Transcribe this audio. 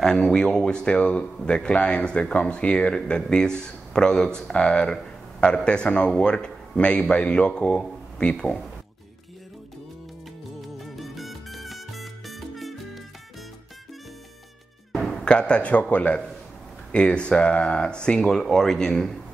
And we always tell the clients that comes here that these products are artisanal work made by local people. Cata Chocolate is a single origin.